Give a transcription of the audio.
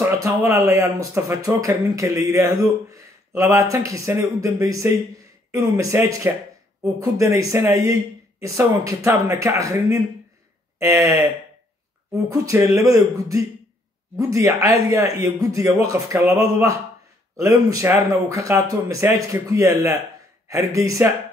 Socotaan walaalayaal, Mustafa Joker ninka la yidhaahdo 20kii sane ee u dambeysay inuu masaajidka uu ku danaysanayey isagoon kitaabna ka akhrinin, uu ku jiray labada guddi, guddiga caadiga ah iyo guddiga waqafka labaduba, laba mushaharna uu ka qaato masaajidka ku yaala Hargeysa.